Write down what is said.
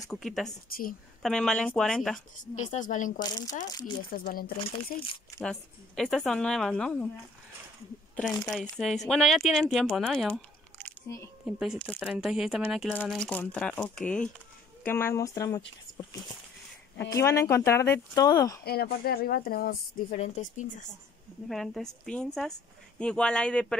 Cuquitas. Sí. También valen 40. Sí, estas valen 40 y estas valen 36. Estas son nuevas, ¿no? 36. Bueno, ya tienen tiempo, ¿no? Ya. Sí. Tiempecito, 36 también aquí las van a encontrar. Ok. ¿Qué más mostramos, chicas? Porque aquí van a encontrar de todo. En la parte de arriba tenemos diferentes pinzas. Diferentes pinzas. Igual hay de